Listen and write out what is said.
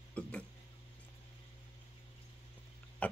I